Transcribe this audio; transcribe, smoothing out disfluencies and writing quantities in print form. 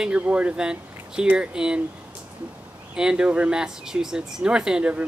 Fingerboard event here in Andover, Massachusetts, North Andover,